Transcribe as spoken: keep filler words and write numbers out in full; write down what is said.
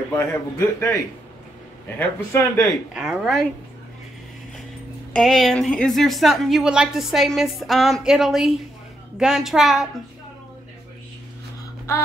Everybody have a good day and happy Sunday. All right. And is there something you would like to say, Miss um, Italy Gun Tribe?